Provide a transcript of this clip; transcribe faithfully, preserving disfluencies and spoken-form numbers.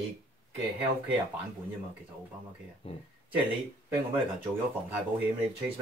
嘅 healthcare 版本啫嘛。其實 Obamacare，嗯即係你 Bank of America 做咗房貸保險，你 Chase。